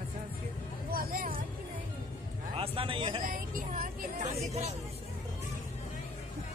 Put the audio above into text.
बोले हाँ कि नहीं? हंसना नहीं है। कि हाँ कि नहीं?